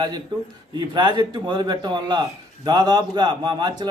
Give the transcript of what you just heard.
ఈ ప్రాజెక్టు మొదలు పెట్టడం వల్ల దాదాపుగా మా మాచర్ల.